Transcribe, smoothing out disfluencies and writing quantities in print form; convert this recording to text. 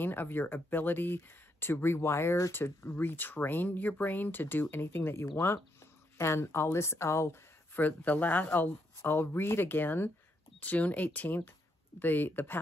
Of your ability to rewire, to retrain your brain to do anything that you want. And I'll read again, June 18th, the